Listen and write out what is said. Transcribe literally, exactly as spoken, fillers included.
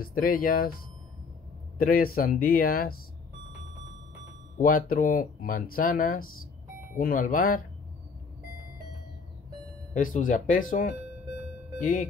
Estrellas, tres sandías, cuatro manzanas, uno albar, estos de a peso y